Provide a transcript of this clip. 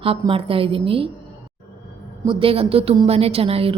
Of ಮಾಡ್ತಾಯಿದ್ದೀನಿ. ಮುದ್ದೆಗಂತೂ ತುಂಬಾ ಚೆನ್ನಾಗಿರುತ್ತೆ.